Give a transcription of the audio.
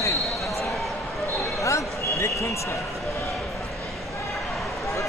Huh? Nick Krimstock.